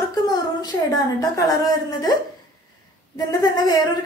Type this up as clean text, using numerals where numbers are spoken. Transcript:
Maroon ഷെയ്ഡാണ് കേട്ടോ colour വരുന്നത്. ഇതിന്റെ തന്നെ വേറൊരു